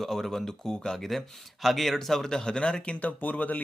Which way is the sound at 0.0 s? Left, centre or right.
Centre.